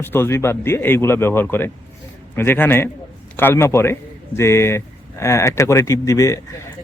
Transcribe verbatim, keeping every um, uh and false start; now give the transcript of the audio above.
তসবি বাদ দিয়ে এইগুলা ব্যবহার করে, যেখানে কালমা পড়ে যে একটা করে টিপ দিবে।